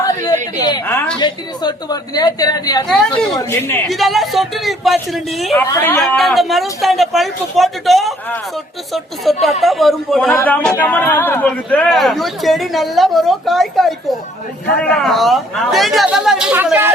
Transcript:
எத்தனை சொட்டு வருதுனே தெரியாது. ஏண்டி, என்ன? இதெல்லாம் சொட்டு நீர் பாய்ச்சணும்டி. அப்படியா? அந்த மருந்தாண்ட பழுப்பு போட்டுட்டோம், சொட்டு சொட்டு சொட்டாத்தான் வரும் போல. உனக்கு தம தமன்னு வந்துரும் போலுக்குது. ஐயோ, செடி நல்லா வரும், காய் காய்க்கும். ஏண்டி, அதெல்லாம் என்னடி?